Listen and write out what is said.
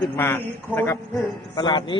ขึ้นมานะครับ ตลาดนี้